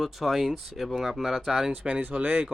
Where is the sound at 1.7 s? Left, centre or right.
Right.